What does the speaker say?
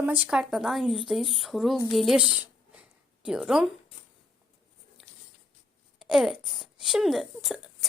Ama çıkartmadan %100 soru gelir diyorum. Evet. Şimdi.